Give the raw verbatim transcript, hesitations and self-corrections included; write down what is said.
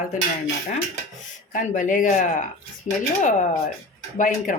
కాలుతున్నాయి అన్నమాట. కానీ భలేగా స్మెల్ భయంకరం.